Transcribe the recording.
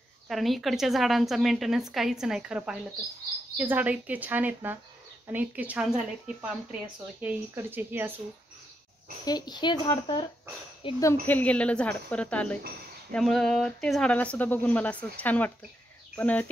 कारण इकडच्या झाडांचा मेंटेनन्स काहीच नाही खरं पाहिलं तर. हे झाडं इतके छान आहेत ना आणि इतके छान झाले आहेत. हे पाम ट्री असो, हे इकडचे हे असो, हे झाड तर एकदम फेल गेलेलं झाड परत आलं आहे. त्यामुळं ते झाडाला सुद्धा बघून मला असं छान वाटतं. पण.